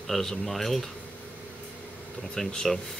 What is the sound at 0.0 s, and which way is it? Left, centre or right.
Speech, centre.